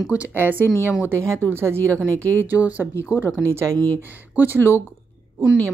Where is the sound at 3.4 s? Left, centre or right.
Right.